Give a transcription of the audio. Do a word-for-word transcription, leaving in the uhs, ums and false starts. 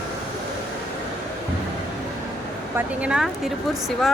பார்த்தீங்கன்னா திருப்பூர் சிவா.